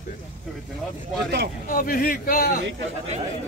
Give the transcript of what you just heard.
Então, Salve, Rica!